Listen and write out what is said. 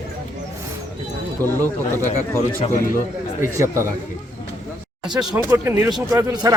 করলো, কত টাকা খরচ করলো, এই হিসাবটা রাখে। গ্যাসের সংকটকে নিরসন করার জন্য স্যার।